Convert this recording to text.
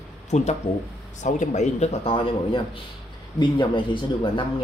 Full tác vụ 6.7 inch rất là to nha mọi người nha. Pin dòng này thì sẽ được là 5.